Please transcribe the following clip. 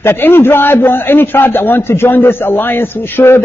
That any tribe that wants to join this alliance should.